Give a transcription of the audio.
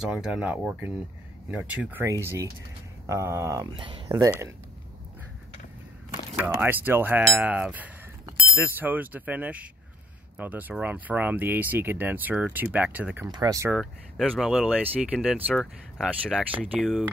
As long as I'm not working, you know, too crazy. And then, so I still have this hose to finish. Oh, this will run from the AC condenser to back to the compressor. There's my little AC condenser. I should actually do